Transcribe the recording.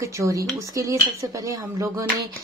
कचौरी। उसके लिए सबसे पहले हम लोगों ने